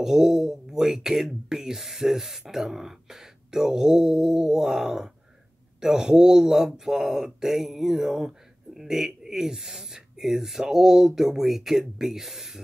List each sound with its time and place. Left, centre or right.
0.0 s speech: centre